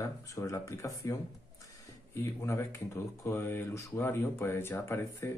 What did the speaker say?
Sobre la aplicación y una vez que introduzco el usuario, pues ya aparece.